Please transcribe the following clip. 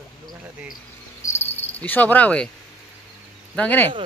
Iso ora we? Ndang kene.